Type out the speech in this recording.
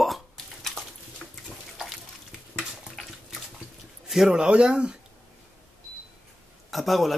Cierro la olla, apago la